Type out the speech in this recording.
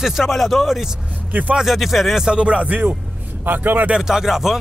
Esses trabalhadores que fazem a diferença no Brasil. A câmera deve estar gravando.